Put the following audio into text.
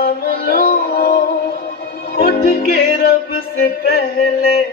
लूं उठ के रब से पहले।